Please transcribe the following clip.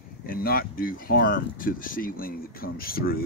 and not do harm to the seedling that comes through.